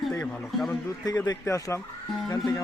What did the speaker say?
থেকে ভালো, কারণ দূর থেকে দেখতে আসলাম, এখান থেকে।